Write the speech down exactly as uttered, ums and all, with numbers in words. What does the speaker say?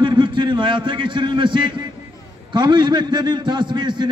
Bir bütçenin hayata geçirilmesi, kamu hizmetlerinin tasfiyesine.